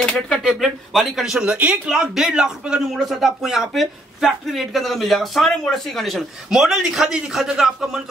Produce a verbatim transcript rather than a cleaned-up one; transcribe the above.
Tablet का tablet वाली condition. एक लाख डेढ़ लाख रुपए का जो मॉडल आता है आपको यहाँ पे फैक्ट्री रेट के अंदर मिल जाएगा। सारे मॉडल्स की कंडीशन। मॉडल दिखा दी दिखा देगा आपका मन।